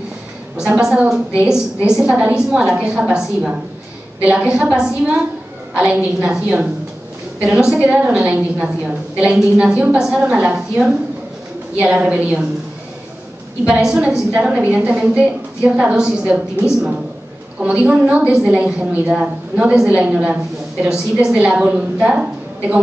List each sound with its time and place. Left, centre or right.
0.6 s a woman's voice: centre
13.7 s a woman's voice: centre